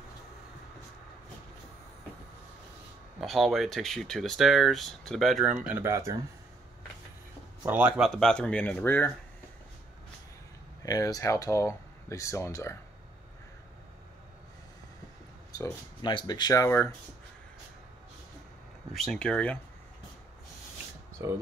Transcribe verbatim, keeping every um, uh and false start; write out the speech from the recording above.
The hallway takes you to the stairs, to the bedroom, and the bathroom. What I like about the bathroom being in the rear is how tall these ceilings are. So nice big shower, your sink area. So